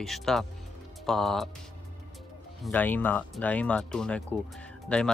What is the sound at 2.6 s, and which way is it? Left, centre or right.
Speech, centre.